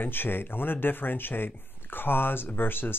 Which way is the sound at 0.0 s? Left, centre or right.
Left.